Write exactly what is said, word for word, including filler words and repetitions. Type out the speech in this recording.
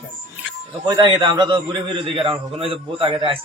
তো কইতা গেছে আমরা তো ঘুরে ফিরে দিকে, আর কখনো বহুত আগে।